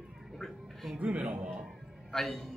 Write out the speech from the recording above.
このグーメランは？はい。